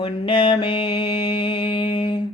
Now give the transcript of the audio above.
മുന്നമേ.